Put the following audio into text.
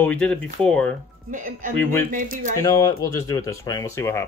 We did it before. We maybe right. You know what? We'll just do it this way and we'll see what happens.